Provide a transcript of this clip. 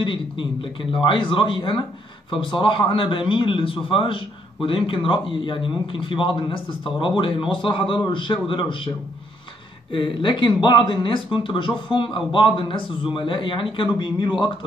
الاثنين، لكن لو عايز رأيي أنا فبصراحة أنا بميل لسوفاج، وده يمكن رأي يعني ممكن في بعض الناس تستغربه، لأن هو الصراحة ده له عشاق وده له عشاقه. لكن بعض الناس كنت بشوفهم، أو بعض الناس الزملاء يعني كانوا بيميلوا أكتر.